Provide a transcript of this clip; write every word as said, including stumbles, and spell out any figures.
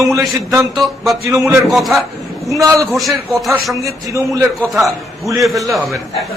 তৃণমূলের সিদ্ধান্ত বা তৃণমূলের কথা, কুণাল ঘোষের কথার সঙ্গে তৃণমূলের কথা গুলিয়ে ফেললে হবে না।